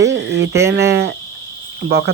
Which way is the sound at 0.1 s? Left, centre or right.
Right.